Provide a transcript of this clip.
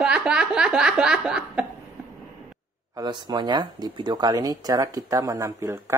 Halo semuanya, di video kali ini cara kita menampilkan